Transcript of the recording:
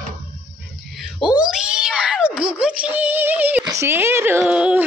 ઓલી મારું ગુગુજી શેરો.